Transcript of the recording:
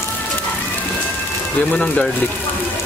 Lagyan mo ng garlic.